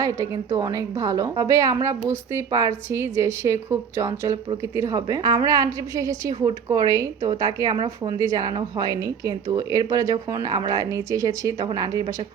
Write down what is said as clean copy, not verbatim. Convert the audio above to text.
এটা কিন্তু অনেক ভালো। তবে আমরা বুঝতেই পারছি যে সে খুব চঞ্চল প্রকৃতির হবে। আমরা আন্টির বাসায় এসেছি হুট করেই, তো তাকে আমরা ফোন দিয়ে জানানো হয়নি, কিন্তু এরপরে যখন আমরা নিচে এসেছি তখন আন্টির বাসা।